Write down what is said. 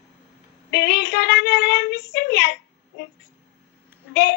Bir Vilto'dan öğrenmiştim ya. De,